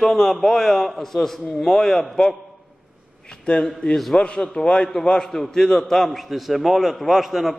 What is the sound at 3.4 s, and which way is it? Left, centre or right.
A man's voice, left.